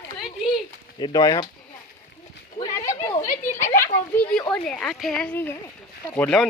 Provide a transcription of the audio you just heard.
เอ็ดดอยครับ กดแล้ว.